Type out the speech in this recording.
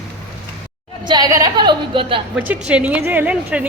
জায়গা রাখার অভিজ্ঞতা। বলছি ট্রেনিংয়ে যে এলেন, ট্রেনিং।